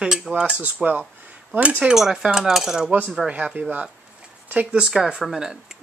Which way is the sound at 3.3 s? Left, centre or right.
Right.